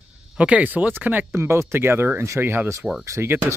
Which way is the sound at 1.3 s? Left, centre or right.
Right.